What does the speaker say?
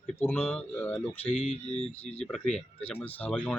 हे पूर्ण लोकशाही जी जी जी प्रक्रिया आहे त्याच्यामध्ये सहभागी होण्या.